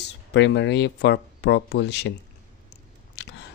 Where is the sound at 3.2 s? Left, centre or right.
Left.